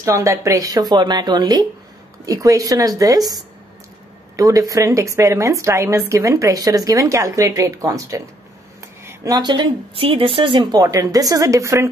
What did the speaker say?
On that pressure format only. Equation is this. Two different experiments, time is given, pressure is given, calculate rate constant. Now children, see, this is important. This is a different